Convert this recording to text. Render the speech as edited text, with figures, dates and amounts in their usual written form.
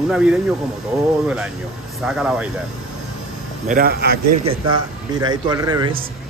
Un navideño como todo el año. Sácala a bailar. Mira aquel que está viradito al revés.